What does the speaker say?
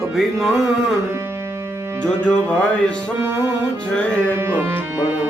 અભિમાન, જોજો ભાઈ સમો છે.